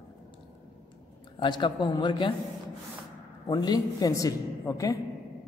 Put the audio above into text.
आज का आपका होमवर्क क्या? Only pencil, okay.